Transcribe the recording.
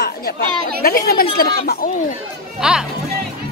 Dali naman sila makamao. Ah.